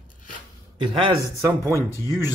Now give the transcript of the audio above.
It has at some point